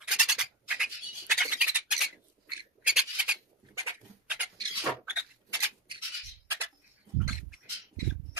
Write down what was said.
(no speech)